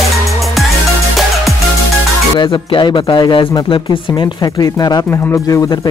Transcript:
तो गाइस अब क्या ही बताए गाइस, मतलब कि सीमेंट फैक्ट्री इतना रात में हम लोग जो है उधर पे।